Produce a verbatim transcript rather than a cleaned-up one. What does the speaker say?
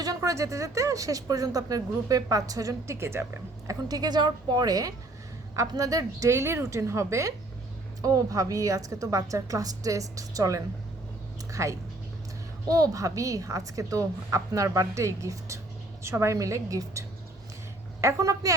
জন করে যেতে যেতে শেষ পর্যন্ত আপনার গ্রুপে পাঁচ ছজন টিকে যাবে। এখন টিকে যাওয়ার পরে আপনাদের ডেইলি রুটিন হবে, ও ভাবি আজকে তো বাচ্চার ক্লাস টেস্ট, চলেন খাই। ও ভাবি আজকে তো আপনার বার্থডে গিফট, সবাই মিলে গিফট। এখন আপনি।